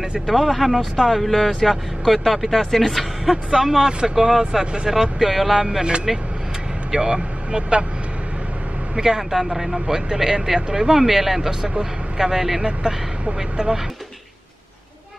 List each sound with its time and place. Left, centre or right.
0.4 s speech: centre
3.5 s speech: centre
5.3 s speech: centre
5.6 s speech: centre
6.1 s speech: centre
6.9 s speech: centre
9.0 s speech: centre
12.8 s speech: right